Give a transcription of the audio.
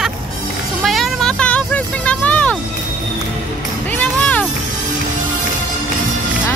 Sumayaw ng mga tao, friends. Tingnan mo! Tingnan mo!